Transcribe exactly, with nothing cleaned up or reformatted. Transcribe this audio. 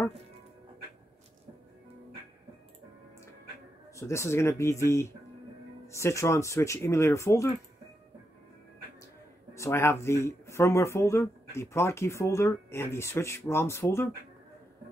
So this is gonna be the Citron Switch emulator folder. So I have the firmware folder, the prod key folder, and the Switch ROMs folder.